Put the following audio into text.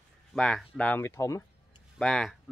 បាទដើមវាធំបាទ។